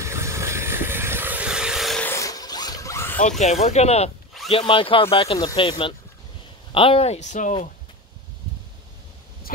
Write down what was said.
Okay, we're gonna get my car back in the pavement. Alright, so it's